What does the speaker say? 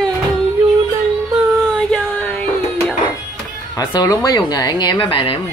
Dù nắng mưa rơi. Hồi xưa lúc mới vô nghề nghe mấy bài này.